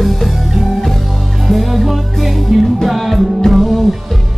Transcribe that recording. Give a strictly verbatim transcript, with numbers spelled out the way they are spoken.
There's one thing you gotta know.